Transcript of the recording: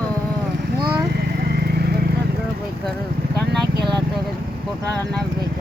मग सगळं बाई करत त्यांना केला तर पोटाला नाही बाई.